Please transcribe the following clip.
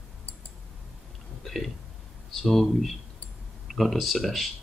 Okay, so we got the slash.